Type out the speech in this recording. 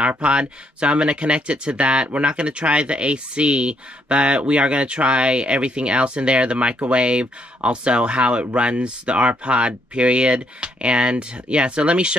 Rpod. So I'm going to connect it to that. We're not going to try the AC, but we are going to try everything else in there, the microwave, also how it runs the Rpod, period. And yeah, so let me show